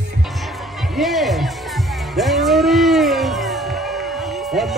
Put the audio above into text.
Yes, there it is.